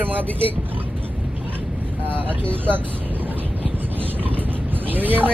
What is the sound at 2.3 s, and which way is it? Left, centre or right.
Speech, left.